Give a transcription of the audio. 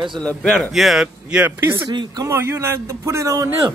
That's a little better. Yeah, yeah. Piece of. See, come on, you not put it on them.